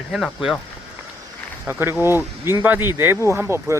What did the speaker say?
해놨고요. 자, 그리고 윙바디 내부 한번 보여.